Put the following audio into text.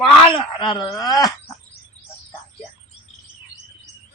અરે અરે.